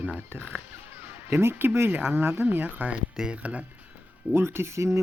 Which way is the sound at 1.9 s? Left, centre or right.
Right.